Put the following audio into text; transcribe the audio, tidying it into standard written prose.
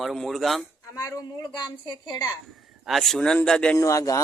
મારું મૂળ ગામ? અમારું મૂળ ગામ છે ખેડા. આ સુનંદાબેનનું આ ગામ.